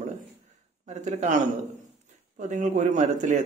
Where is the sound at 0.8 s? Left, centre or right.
Right.